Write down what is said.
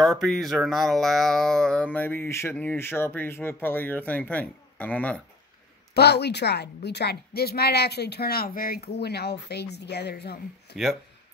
Sharpies are not allowed. Maybe you shouldn't use Sharpies with polyurethane paint. I don't know. But we tried. We tried. This might actually turn out very cool when it all fades together or something. Yep.